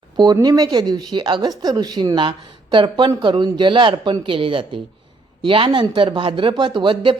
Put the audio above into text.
पौर्णिमेच्या दिवशी अगस्त्य ऋषींना तर्पण करून जल अर्पण केले जाते. यानंतर भाद्रपद वद्य.